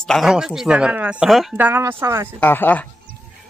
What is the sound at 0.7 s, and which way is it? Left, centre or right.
Speech, right.